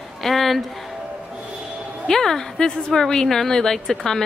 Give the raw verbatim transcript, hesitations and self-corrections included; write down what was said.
And yeah, this is where we normally like to come.